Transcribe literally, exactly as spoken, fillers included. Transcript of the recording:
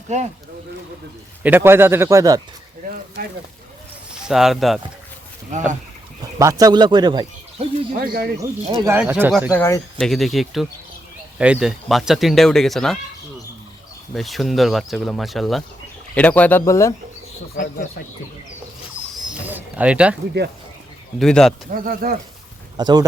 এটা কয় দাঁত? এটা কয় দাঁত? চার দাঁত। বাচ্চাগুলা কই রে ভাই? আচ্ছা আচ্ছা, দেখি দেখি একটু। এই দে, বাচ্চা তিনটায় উঠে গেছে না? বেশ সুন্দর বাচ্চাগুলো মাশাআল্লাহ। এটা কয় দাঁত বললেন? আর এটা দুই দাঁত। আচ্ছা, ওটা।